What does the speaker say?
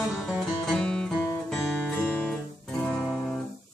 (no speech)